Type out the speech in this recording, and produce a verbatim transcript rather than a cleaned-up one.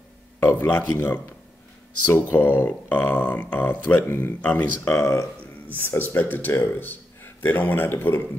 of locking up so-called um, uh, threatened, I mean, uh, suspected terrorists. They don't want to have to put them.